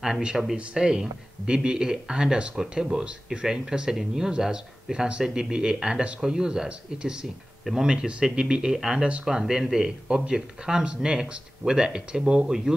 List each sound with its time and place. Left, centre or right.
0.6 s speech: centre
9.2 s speech: centre